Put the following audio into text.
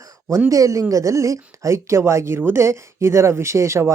ಒಂದೇ ಲಿಂಗದಲ್ಲಿ ಐಕ್ಯವಾಗಿರುವುದೇ ಇದರ ವಿಶೇಷ.